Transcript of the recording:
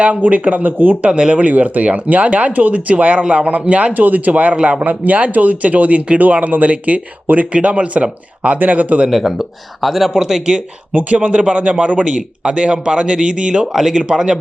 കൂടി കിടന്ന് കൂട്ട നിലവിളി ഉയർത്തുകയാണ്. ഞാൻ ചോദിച്ച് വൈറലാവണം, ഞാൻ ചോദിച്ച് വൈറലാവണം, ഞാൻ ചോദിച്ച ചോദ്യം കിടുവാണെന്ന നിലയ്ക്ക് ഒരു കിടമത്സരം അതിനകത്ത് തന്നെ കണ്ടു. അതിനപ്പുറത്തേക്ക് മുഖ്യമന്ത്രി പറഞ്ഞ മറുപടിയിൽ അദ്ദേഹം പറഞ്ഞ രീതിയിലോ അല്ലെങ്കിൽ പറഞ്ഞ